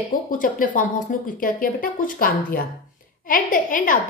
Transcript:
को कुछ अपने फार्म हाउस में कुछ क्या किया बेटा, कुछ काम दिया। At the end of